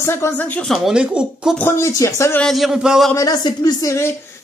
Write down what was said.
55 sur 100. On est qu'au premier tiers, ça veut rien dire, on peut avoir, mais là c'est plus serré.